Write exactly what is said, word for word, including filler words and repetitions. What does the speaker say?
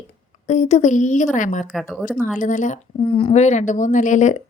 ഇത് വലിയ പ്രൈമാർക്കാട്ടോ. ഒരു നാല് നില, ഒരു രണ്ട് മൂന്ന് നിലയിൽ.